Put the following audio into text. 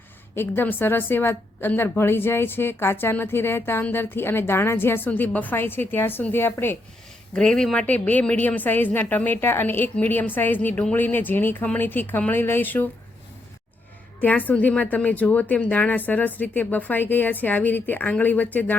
એકદમ સરસ એવા અંદર ભળી જાય છે, કાચા નથી રહેતા અંદરથી. અને દાણા જ્યાં સુધી બફાય છે ત્યાં સુધી આપણે ગ્રેવી માટે બે મીડિયમ સાઇઝના ટમેટાં અને એક મીડિયમ સાઇઝની ડુંગળીને ઝીણી ખમણીથી ખમણી લઈશું. ત્યાં સુધીમાં તમે જુઓ તેમ દાણા સરસ રીતે બફાઈ ગયા છે. આવી રીતે આંગળી વચ્ચે.